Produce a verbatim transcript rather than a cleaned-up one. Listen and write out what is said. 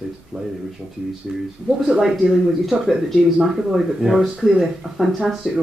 To play the original T V series. What was it like dealing with, you talked about James McAvoy, but Yeah. Boris clearly a, a fantastic